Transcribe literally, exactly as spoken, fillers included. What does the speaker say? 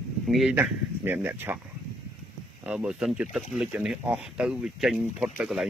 ងាយណាស់សម្រាប់អ្នកឆក់។ បើសិនជាទឹកលិចអានេះអស់ទៅ វាចេញផុតទៅកន្លែង។